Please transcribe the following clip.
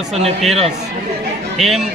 અને તેરસ એમ.